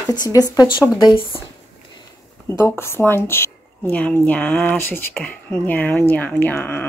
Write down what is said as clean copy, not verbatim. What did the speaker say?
Это тебе с Pet Shop Days. Dog's Lunch. Ням-няшечка. Няу-няу-няу.